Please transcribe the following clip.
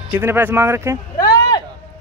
कितने पैसे मांग रखे हैं?